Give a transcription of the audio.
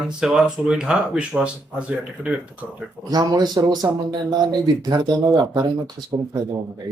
सेवा सुरू होईल हा विश्वास आज या ठिकाणी व्यक्त करतोय. यामुळे सर्वसामान्यांना आणि विद्यार्थ्यांना, व्यापाऱ्यांना खास करून फायदा होणार आहे.